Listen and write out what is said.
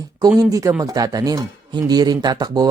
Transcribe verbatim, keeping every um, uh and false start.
Kung hindi ka magtatanim, hindi rin tatakbo.